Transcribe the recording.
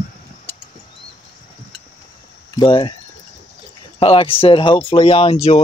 But like I said, hopefully y'all enjoy.